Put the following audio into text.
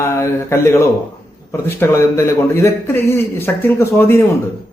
കല്ലുകളോ പ്രതിഷ്ഠകളോ എന്തെങ്കിലും കൊണ്ട് ഇതൊക്കെ ഈ ശക്തികൾക്ക് സ്വാധീനമുണ്ട്.